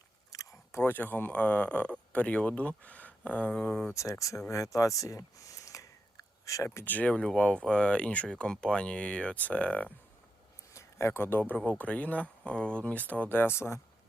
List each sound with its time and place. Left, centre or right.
0.3 s a sound: left
0.8 s speech: left
3.9 s speech: left
4.4 s a sound: left
6.7 s speech: left
10.8 s speech: left